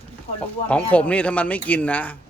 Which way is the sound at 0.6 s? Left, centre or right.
Centre.